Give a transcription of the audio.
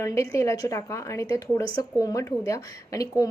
तेलाचे टाका आणि ते थोडंसं कोमट होऊ द्या आणि.